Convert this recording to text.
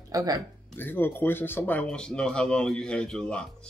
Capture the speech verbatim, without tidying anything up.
Okay. Here go a question. Somebody wants to know how long you had your locks.